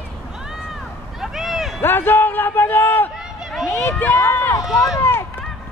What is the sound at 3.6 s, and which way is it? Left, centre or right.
Run, left.